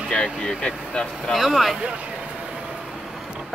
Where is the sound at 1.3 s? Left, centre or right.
Centre.